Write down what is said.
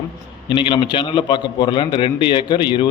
இன்றைக்கி நம்ம சேனலில் பார்க்க போகிற லேண்ட் 2 ஏக்கர் 20.